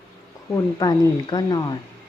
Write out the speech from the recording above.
คุณปาณินก็นอน